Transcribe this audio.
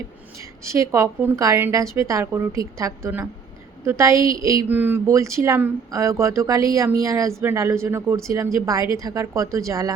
সে কখন কারেন্ট আসবে তার কোনো ঠিক থাকতো না। তো তাই এই বলছিলাম, গতকালই আমি আর হাজব্যান্ড আলোচনা করছিলাম যে বাইরে থাকার কত জ্বালা।